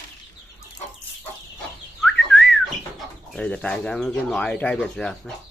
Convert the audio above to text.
এই যে টাইগার মুরগি 9টায় বেঁচে আছে।